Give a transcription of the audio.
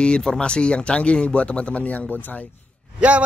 Informasi yang canggih nih buat teman-teman yang bonsai. Ya.